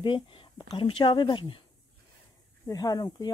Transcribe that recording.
Bê qermiçê avê berme. Halom.